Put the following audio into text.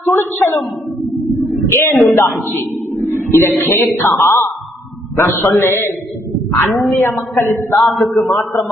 துணிச்சலும் ஏன் உண்டாகுச்சு? இதை கேட்டா நான் சொன்னேன், அந்நிய மக்கள் இஸ்லாத்துக்கு மாத்திரம்.